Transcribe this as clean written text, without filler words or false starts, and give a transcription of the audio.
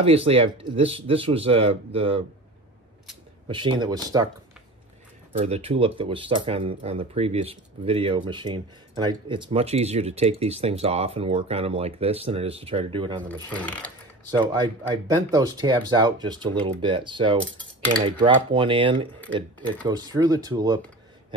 Obviously, this was the machine that was stuck, or the tulip that was stuck on the previous video machine. And it's much easier to take these things off and work on them like this than it is to try to do it on the machine. So I bent those tabs out just a little bit. So again, I drop one in, it goes through the tulip.